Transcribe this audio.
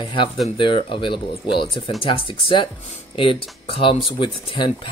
I have them there available as well. It's a fantastic set. It comes with 10